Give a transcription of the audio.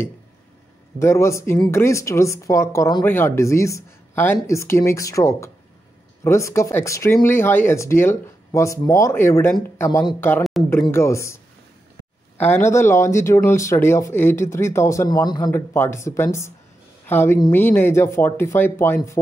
There was increased risk for coronary heart disease and ischemic stroke. Risk of extremely high HDL was more evident among current drinkers. Another longitudinal study of 83,100 participants having mean age of 45.4